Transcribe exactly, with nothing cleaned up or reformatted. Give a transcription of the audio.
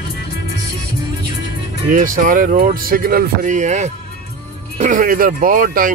ये सारे road signal free हैं। इधर बहुत टाइम।